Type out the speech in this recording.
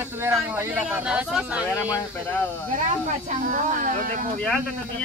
Estuviéramos ahí la carroza. Lo hubiéramos esperado. Gran pachangón. Los de Covialde tenían.